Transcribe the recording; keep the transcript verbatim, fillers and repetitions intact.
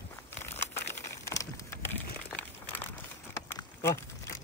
啊。